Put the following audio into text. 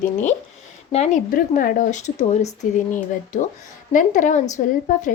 ನಾನು ಇಬ್ರಿಗೆ ಮಾಡೋ ಅಷ್ಟು ತೋರಿಸ್ತಿದ್ದೀನಿ ಇವತ್ತು. ನಂತರ ಒಂದು ಸ್ವಲ್ಪ.